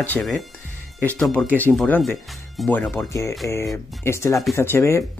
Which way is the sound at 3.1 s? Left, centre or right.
Left.